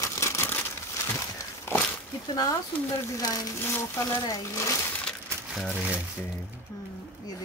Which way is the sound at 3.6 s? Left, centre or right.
Left.